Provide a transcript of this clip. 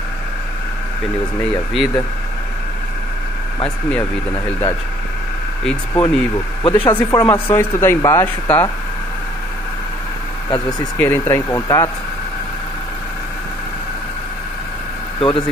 Pneus meia vida. Mais que meia vida, na realidade. E disponível. Vou deixar as informações tudo aí embaixo, tá? Caso vocês queiram entrar em contato. Todas as